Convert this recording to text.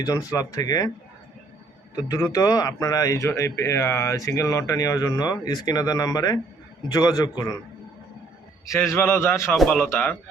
বিজন slab থেকে। তো দ্রুত আপনারা এই সিঙ্গেল নটটা নেওয়ার জন্য স্ক্রিনে দেওয়া নাম্বারে যোগাযোগ করুন। শেষ ভালো যার সব ভালো তার।